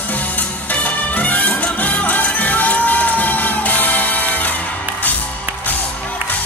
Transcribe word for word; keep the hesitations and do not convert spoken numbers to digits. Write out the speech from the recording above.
Con las manos arriba.